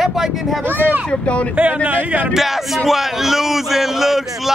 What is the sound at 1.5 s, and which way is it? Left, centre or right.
Speech, right.